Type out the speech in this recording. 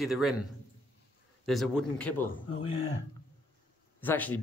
See the rim? There's a wooden kibble. Oh yeah. It's actually